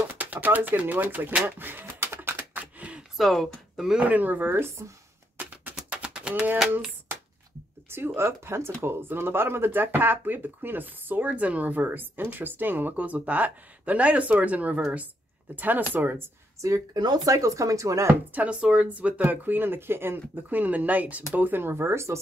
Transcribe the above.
I'll probably just get a new one because I can't. So the Moon in reverse and the Two of Pentacles. And on the bottom of the deck, Pap, we have the Queen of Swords in reverse. Interesting. And what goes with that? The Knight of Swords in reverse. The Ten of Swords. So an old cycle is coming to an end. Ten of Swords with the Queen and the King and the Queen and the Knight both in reverse. So